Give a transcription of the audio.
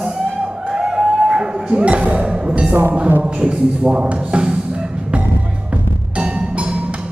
We'll continue with a song called Tracy's Waters.